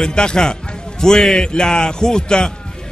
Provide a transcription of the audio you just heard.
Ventaja fue la justa.